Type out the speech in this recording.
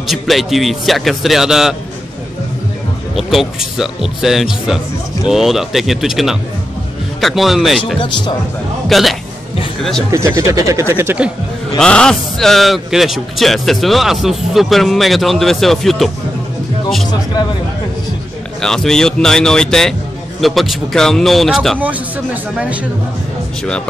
Gplay TV всяка сряда. От колко часа? От 7 часа. О, да, в техния Twitch канал. Как може да намерите? Къде? Чакай, чакай, чакай, чакай, чакай, чакай. Аз, къде ще го кача? Естествено, аз съм Супер Мегатрон 90 в YouTube. Колко сабскрайбъри имаш? Аз съм един от най-новите, но пък ще покажа много неща. Ако можеш да събнеш за мен, ще е добре. Ще го направя.